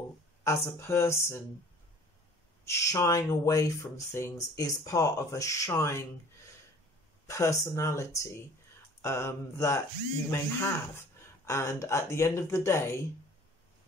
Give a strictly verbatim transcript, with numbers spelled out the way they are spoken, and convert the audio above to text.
As a person, shying away from things is part of a shying personality um, that you may have. And at the end of the day,